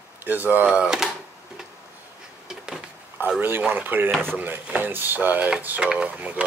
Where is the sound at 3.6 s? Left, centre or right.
Right.